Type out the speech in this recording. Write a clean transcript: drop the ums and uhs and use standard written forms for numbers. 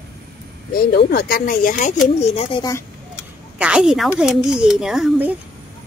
Vậy đủ nồi canh này giờ hái thêm gì nữa đây ta? Cải thì nấu thêm cái gì nữa không biết.